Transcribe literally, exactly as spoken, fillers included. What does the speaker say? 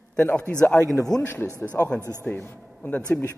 Denn auch diese eigene Wunschliste ist auch ein System und ein ziemlich